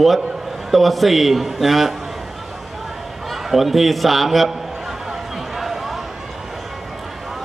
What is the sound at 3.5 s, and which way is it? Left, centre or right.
A man's voice, centre.